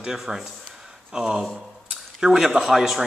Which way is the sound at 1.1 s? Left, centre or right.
Centre.